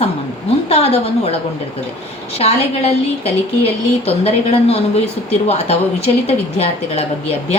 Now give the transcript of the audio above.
ಸಂಬಂಧ ಮುಂತಾದವನ್ನು ಒಳಗೊಂಡಿರ್ತದೆ. ಶಾಲೆಗಳಲ್ಲಿ ಕಲಿಕೆಯಲ್ಲಿ ತೊಂದರೆಗಳನ್ನು ಅನುಭವಿಸುತ್ತಿರುವ ಅಥವಾ ವಿಚಲಿತ ವಿದ್ಯಾರ್ಥಿಗಳ ಬಗ್ಗೆ.